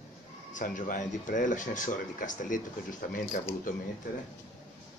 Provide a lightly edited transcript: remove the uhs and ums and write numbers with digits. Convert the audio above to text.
San Giovanni di Prè, l'ascensore di Castelletto che giustamente ha voluto mettere.